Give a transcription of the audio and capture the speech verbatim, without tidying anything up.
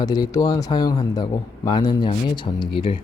들이 또한 사용한다고, 많은 양의 전기를.